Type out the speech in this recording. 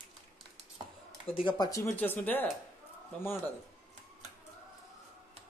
కొద్దిగా పచ్చిమిర్చి చేసుకుంటే బ్రహ్మాండం ఉంటుంది.